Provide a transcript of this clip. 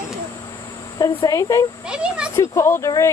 Doesn't say anything? Maybe it's too cold to read.